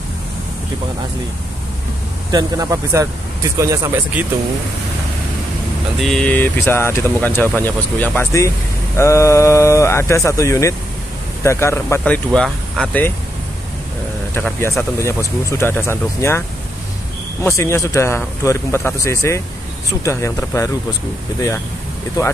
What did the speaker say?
Gede banget asli. Dan kenapa bisa diskonnya sampai segitu? Nanti bisa ditemukan jawabannya bosku. Yang pasti ada satu unit Dakar 4x2 AT, Dakar biasa tentunya bosku, sudah ada sunroofnya, mesinnya sudah 2400 cc, sudah yang terbaru bosku gitu ya. Itu.